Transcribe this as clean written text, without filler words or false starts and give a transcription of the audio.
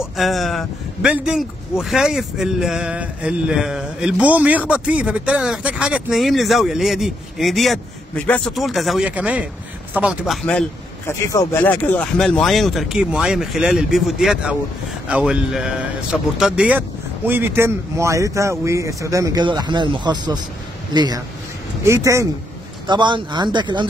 Building وخايف ال boom يخبط فيه، فبالتالي أنا محتاج حاجة تنيم لي زاوية اللي هي دي، لأن ديت مش بس طول، ده زاوية كمان. بس طبعا بتبقى احمال خفيفة وبقى لها جدول احمال معين وتركيب معين من خلال ال pivot ديت أو ال support ات ديت، وبيتم معايرتها واستخدام الجدول الأحمال المخصص ليها. إيه تاني؟ طبعا عندك ال under.